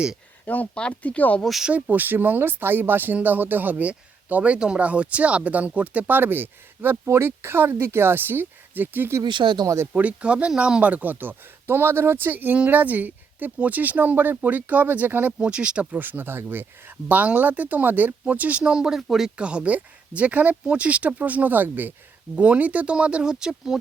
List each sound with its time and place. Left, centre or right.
0.4 s speech: left
0.7 s speech: left
1.4 s speech: centre
1.7 s speech: right
9.6 s speech: right
10.0 s speech: right
15.4 s speech: right
19.4 s speech: right
22.4 s speech: right; by 23.7 s centre